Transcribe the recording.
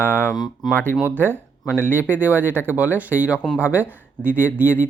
মাটির মধ্যে, মানে লেপে দেওয়া যেটাকে বলে, সেই রকমভাবে দিয়ে দিতে।